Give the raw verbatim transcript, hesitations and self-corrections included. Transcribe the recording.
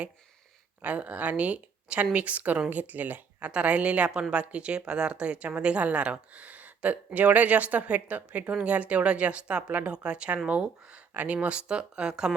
आणि छान मिक्स करून घेतलेलं आहे. आता राहिलेले आपण बाकीचे पदार्थ याच्यामध्ये घालणार आहोत. तर जेवढ्या जास्त फेट फेटून घ्याल तेवढा जास्त आपला ढोकळा छान मऊ आणि मस्त खम.